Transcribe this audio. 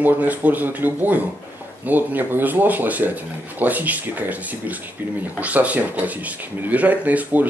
Можно использовать любую. Но вот мне повезло с лосятиной. В классических, конечно, сибирских пельменях, уж совсем в классических, медвежатина использую.